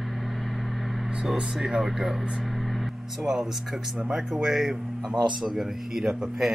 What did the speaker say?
So we'll see how it goes. So while this cooks in the microwave, I'm also going to heat up a pan.